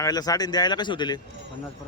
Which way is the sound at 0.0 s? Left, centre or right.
Centre.